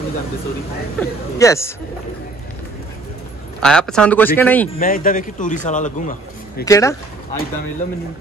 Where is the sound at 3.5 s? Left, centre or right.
Centre.